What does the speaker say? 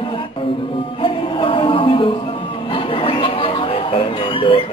Ayun pa rin, Mendoza.